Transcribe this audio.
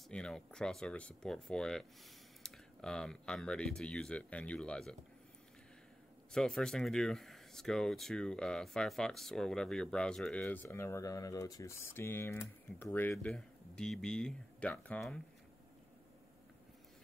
You know, crossover support for it. I'm ready to use it and utilize it. So first thing we do is go to Firefox or whatever your browser is, and then we're going to go to steamgriddb.com.